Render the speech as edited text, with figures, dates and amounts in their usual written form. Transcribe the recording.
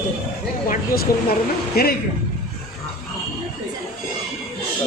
वाढदिवस करून मारू ना हे रे इकडं.